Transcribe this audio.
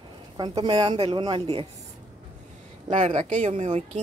¿Cuánto me dan del 1 al 10? La verdad que yo me doy 15.